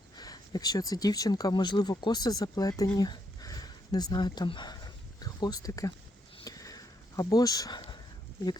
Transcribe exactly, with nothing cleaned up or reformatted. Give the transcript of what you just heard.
Якщо це дівчинка, можливо, коси заплетені, не знаю, там хвостики. Або ж, як